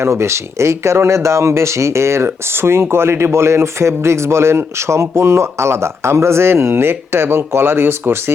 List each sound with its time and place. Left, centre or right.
0.0 s speech: right